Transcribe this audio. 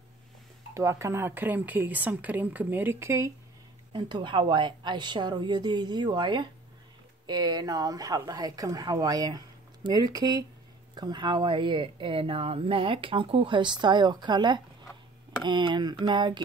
Waa kanaha kareemkayga, sun creamka Mary Kay. Inta waxaa waaye eyeshadowyadeydii waaye. Maxaa la dhahay, kan waxaa waaye Mary Kay, kan waxaa waaye MAC. Waxaan ku haystaayoo kale MAC.